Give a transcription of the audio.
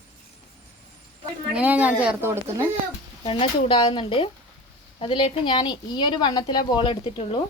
ഇങ്ങനെയാണ് ഞാൻ ചേർത്ത് കൊടുക്കുന്നത്. എണ്ണ ചൂടാകുന്നുണ്ട്. അതിലേക്ക് ഞാൻ ഈ ഒരു വണ്ണത്തിലെ ബോൾ എടുത്തിട്ടുള്ളൂ.